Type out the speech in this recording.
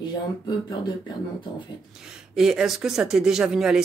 Et j'ai un peu peur de perdre mon temps en fait. Et est-ce que ça t'est déjà venu à